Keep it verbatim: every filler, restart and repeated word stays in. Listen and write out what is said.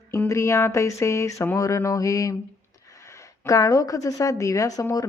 इंद्रिया तैसे समोर नोहे. काळोख जसा दिव्यासमोर.